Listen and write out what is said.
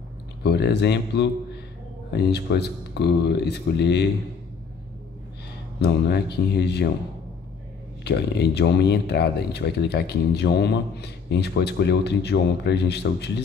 Por exemplo, a gente pode escolher... Não, não é aqui em região. Aqui, ó, em idioma e entrada. A gente vai clicar aqui em idioma e a gente pode escolher outro idioma para a gente estar utilizando.